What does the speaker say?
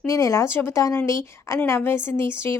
నేను ఎలా చెబుతానండి అని నవ్వేసింది శ్రీ.